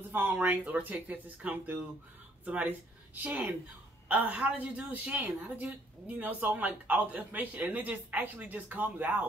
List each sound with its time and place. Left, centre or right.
0.1 s a woman's voice: right